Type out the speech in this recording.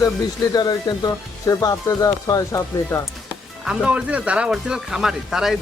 20 লিটারের কিন্তু সে পাচ্ছে যা 6-7 লিটার। আমরা অরিজিনাল, যারা অরিজিনাল খামারি তারাই।